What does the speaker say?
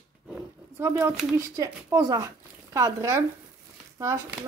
Zrobię oczywiście poza kadrem.